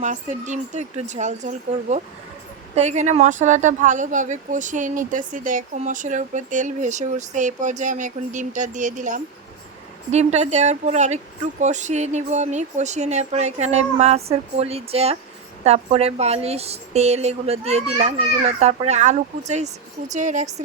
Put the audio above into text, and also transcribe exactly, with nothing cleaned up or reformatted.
মাছের ডিম তো একটু ঝাল ঝাল করব। তো এখানে মশলাটা ভালোভাবে কষিয়ে নিতেছি। দেখো মশলার উপর তেল ভেসে উঠছে। এই পর্যায়ে আমি এখন ডিমটা দিয়ে দিলাম। ডিমটা দেওয়ার পর আরেকটু কষিয়ে নিব আমি। কষিয়ে নেওয়ার পর এখানে মাছের কলিজা, তারপরে বালিশ, তেল এগুলো দিয়ে দিলাম। এগুলো তারপরে আলু কুচাই কুচিয়ে রাখছিলাম।